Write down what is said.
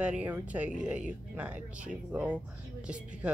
Anybody ever tell you that you cannot achieve a goal just because?